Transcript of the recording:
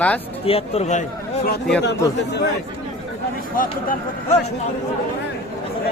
Last? 73 ভাই। 73।